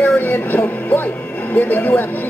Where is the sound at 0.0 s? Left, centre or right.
Left.